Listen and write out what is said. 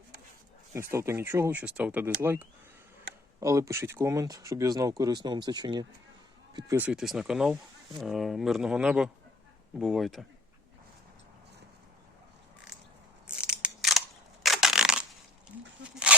Не ставте нічого, чи ставте дизлайк. Але пишіть комент, щоб я знав, корисно вам це чи ні. Підписуйтесь на канал. Мирного неба. Бувайте!